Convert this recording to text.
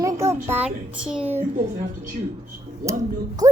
Gonna go back to You both have to choose 1 million.